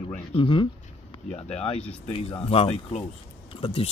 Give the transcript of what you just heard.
Range. Yeah, the ice stays stay close. But you